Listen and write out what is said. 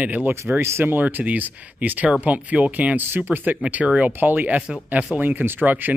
It looks very similar to these TerraPump fuel cans, super thick material, polyethylene construction.